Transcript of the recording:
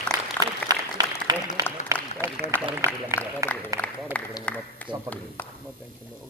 सारे पकड़ेंगे, सारे पकड़ेंगे, सारे पकड़ेंगे, मत टेंशन लो।